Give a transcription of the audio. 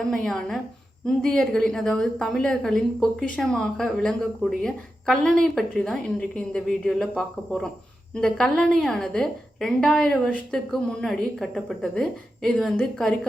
பழமையான இந்தியர்களின், அதாவது தமிழர்களின் பொக்கிஷமாக விளங்கக்கூடிய கல்லணை பற்றி தான் இன்றைக்கு இந்த வீடியோவில் பார்க்க போகிறோம். இந்த கல்லணையானது 2000 வருஷத்துக்கு முன்னாடி கட்டப்பட்டது. இது வந்து.